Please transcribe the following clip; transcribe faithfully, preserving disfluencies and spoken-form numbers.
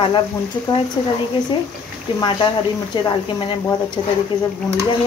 मसाला भून चुका है अच्छे तरीके से। टमाटर हरी मिर्चें डाल के मैंने बहुत अच्छे तरीके से भून लिया है।